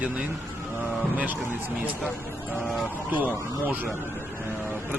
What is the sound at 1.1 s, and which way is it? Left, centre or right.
Speech, right.